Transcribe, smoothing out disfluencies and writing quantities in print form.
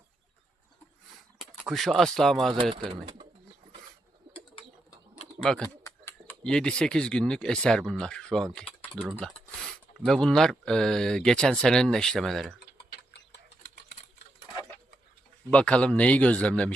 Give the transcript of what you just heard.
Kuşu asla mazeret vermeyin. Bakın 7-8 günlük eser bunlar şu anki durumda. Ve bunlar geçen senenin eşlemeleri. Bakalım neyi gözlemlemiş.